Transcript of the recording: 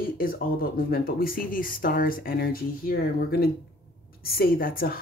Is all about movement, but we see these stars energy here, and we're going to say that's a